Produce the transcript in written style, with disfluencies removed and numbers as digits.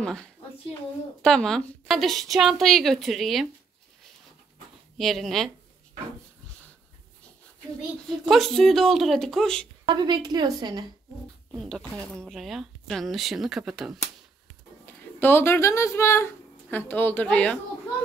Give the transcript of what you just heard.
Mı? Açayım onu. Tamam. Ben de şu çantayı götüreyim. Yerine. Koş suyu doldur hadi koş. Abi bekliyor seni. Bunu da koyalım buraya. Buranın ışığını kapatalım. Doldurdunuz mu? Heh, dolduruyor.